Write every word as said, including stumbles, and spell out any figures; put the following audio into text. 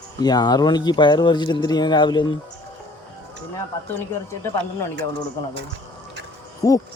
ഈ ആറു മണിക്ക് പയർ പറിച്ചിട്ട് എന്തിനാ ഞാൻ രാവിലെ ഒന്ന്? പിന്നെ പത്ത് മണിക്ക് പറിച്ചിട്ട് പന്ത്രണ്ട് മണിക്കാണ് കൊണ്ട് കൊടുക്കണത്. ഓ.